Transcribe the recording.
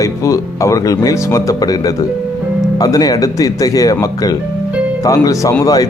வாய்ப்பு அவர்கள் மேல் சுமத்தப்படுகின்றது. அதனை அடுத்து இத்தகைய மக்கள் தாங்கள் சமுதாய